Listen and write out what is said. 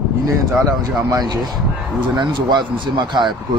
Yini eyenzakalayo njengamanje ukuze nani nizokwazi nisemakhaya because.